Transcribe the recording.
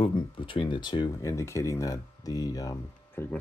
Movement between the two, indicating that the fragrance.